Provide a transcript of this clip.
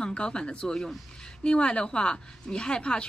抗高反的作用。另外的话，你害怕。